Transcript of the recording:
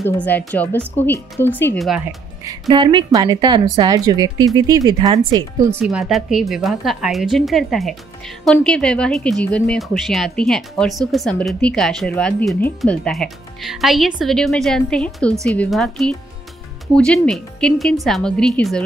2024 को ही तुलसी विवाह है। धार्मिक मान्यता अनुसार जो व्यक्ति विधि विधान से तुलसी माता के विवाह का आयोजन करता है, उनके वैवाहिक जीवन में खुशियां आती हैं और सुख समृद्धि का आशीर्वाद भी उन्हें मिलता है। आइए इस वीडियो में जानते हैं तुलसी विवाह की पूजन में किन किन सामग्री की जरूरत।